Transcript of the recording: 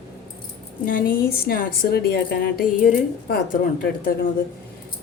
ഞാൻ ഈ സ്നാക്സ് റെഡിയാക്കാനായിട്ട് ഈ ഒരു പാത്രമാണ് കേട്ടോ എടുത്തേക്കണത്.